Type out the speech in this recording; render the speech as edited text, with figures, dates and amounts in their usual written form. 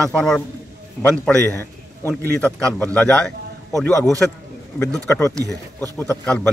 Transformer बंद पड़े हैं उनके लिए तत्काल बदला जाए और जो अघोषित विद्युत कटौती है उसको तत्काल बंद।